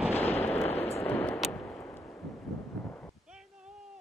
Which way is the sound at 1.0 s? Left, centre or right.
Centre.